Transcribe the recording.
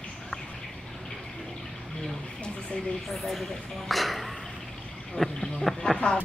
Yeah. Kansas CD for a baby that's born. I called.